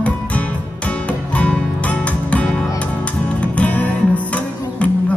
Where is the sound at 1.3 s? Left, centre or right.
Centre.